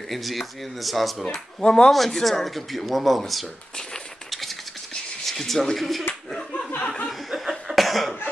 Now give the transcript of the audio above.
Is he in this hospital? One moment, sir. She gets on the computer. One moment, sir. She gets on the computer.